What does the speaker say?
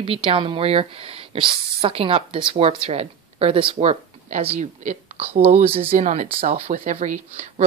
Beat down, the more you're sucking up this warp thread, or this warp, as it closes in on itself with every